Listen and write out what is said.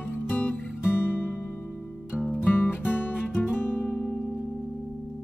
(no speech)